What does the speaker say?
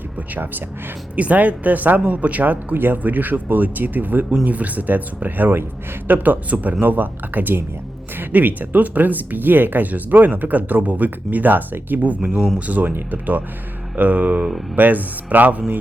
Почався. І знаєте, з самого початку я вирішив полетіти в університет супергероїв, тобто Супернова Академія. Дивіться, тут, в принципі, є якась же зброя, наприклад, дробовик Мідаса, який був в минулому сезоні, тобто безправний.